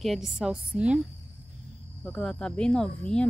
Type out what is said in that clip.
Aqui é de salsinha, só que ela tá bem novinha,